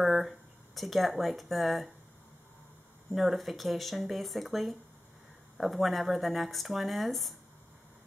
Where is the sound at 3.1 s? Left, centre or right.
Centre.